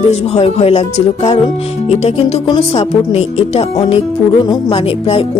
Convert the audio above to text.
বেশ ভয় ভয় লাগছিল, কারণ এটা কিন্তু কোনো সাপোর্ট নেই, এটা অনেক পুরনো, মানে প্রায়